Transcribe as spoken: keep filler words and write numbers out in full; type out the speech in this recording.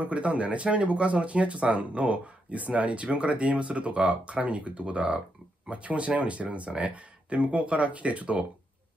くれたんだよね。ちなみに僕はそのチンヤッチョさんのリスナーに自分からディーエムするとか絡みに行くってことは、まあ、基本しないようにしてるんですよね。で、向こうから来てちょっと、